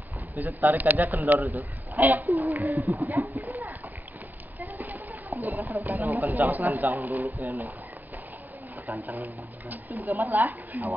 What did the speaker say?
Bisa tarik aja kendor itu. Ayo. Oh, kencang-kencang dulu ini. Kencang. Itu gamat lah.